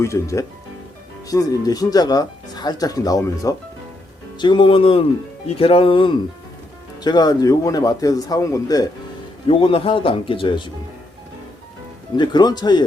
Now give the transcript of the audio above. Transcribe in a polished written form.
보이죠? 이제 흰자가 살짝 나오면서 지금 보면은 이 계란은 제가 이제 요번에 마트에서 사온 건데 요거는 하나도 안 깨져요 지금. 이제 그런 차이예요.